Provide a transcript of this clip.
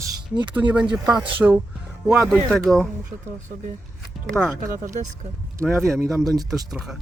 Nikt tu nie będzie patrzył. Ładuj tego. Wiem, Muszę to sobie. Tu Tak. Szkoda ta deska. No ja wiem i tam będzie też trochę.